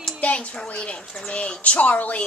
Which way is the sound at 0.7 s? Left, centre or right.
Left.